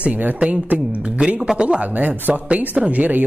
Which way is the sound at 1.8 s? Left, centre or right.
Right.